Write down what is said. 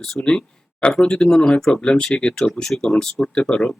কিছু নেই। তারপর যদি মনে হয় প্রবলেম, সেক্ষেত্রে অবশ্যই কমেন্টস করতে পারো।